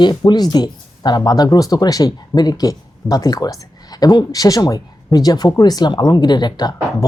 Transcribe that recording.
Police দিয়ে তারা বাধাগ্রস্ত করে সেই মিটিংকে বাতিল করেছে। এবং সে সময় মির্জা ফখরুল ইসলাম আলমগীরের একটা